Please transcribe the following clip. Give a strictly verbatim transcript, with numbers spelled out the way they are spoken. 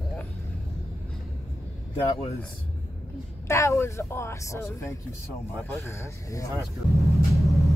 That was That was awesome. Awesome. Thank you so much. My pleasure, guys. Anytime.